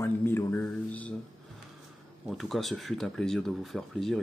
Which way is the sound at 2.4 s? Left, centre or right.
Centre.